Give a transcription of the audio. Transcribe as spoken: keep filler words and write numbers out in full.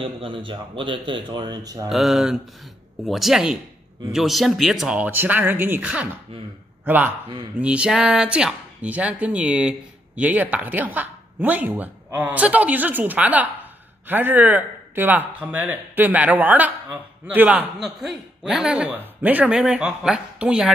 也不可能讲，我得再找人其他人。嗯，我建议你就先别找其他人给你看了，嗯，是吧？嗯，你先这样，你先跟你爷爷打个电话问一问，啊，这到底是祖传的还是对吧？他买的，对，买着玩的，啊，那对吧？那可以，来来来，没事没事，来，东西还。